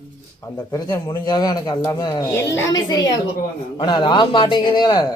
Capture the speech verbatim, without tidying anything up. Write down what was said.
அந்த பிரச்சனை முடிஞ்சாவே எனக்கு எல்லாமே எல்லாமே சரியாகும். ஆனா அது ஆக மாட்டேங்குதே.